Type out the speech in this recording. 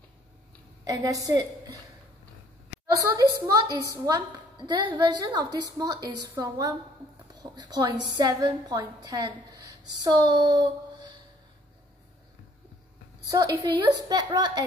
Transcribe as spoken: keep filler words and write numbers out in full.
And that's it. Also, this mod is one, the version of this mod is from one point seven point ten. So, so if you use Bedrock and